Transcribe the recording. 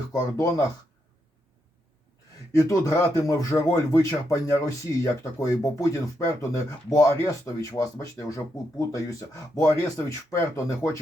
Кордонах. І тут гратиме вже роль вичерпання Росії як такої, бо Путін вперто не, бо Арестович, власне, бачите, я вже путаюся, бо Арестович вперто не хоче.